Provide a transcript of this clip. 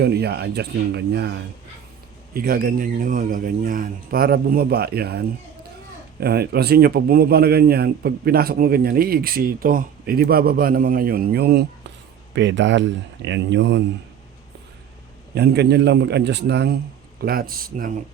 I-adjust nyo ganyan. Igaganyan nyo, igaganyan. Para bumaba yan. Pansin nyo, pag bumaba na ganyan, pag pinasok mo ganyan, iigsi ito. Eh di bababa naman ngayon yung pedal. Yan yun. Yan, ganyan lang mag-adjust ng clutch ng